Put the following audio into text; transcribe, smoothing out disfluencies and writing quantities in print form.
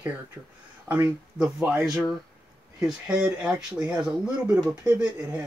Character. I mean, the visor, his head actually has a little bit of a pivot. It